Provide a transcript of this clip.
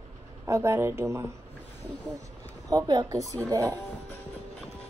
I gotta do my fingers. Hope y'all can see that.